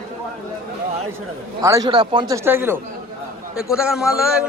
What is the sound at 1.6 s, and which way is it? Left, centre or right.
A man's voice, centre.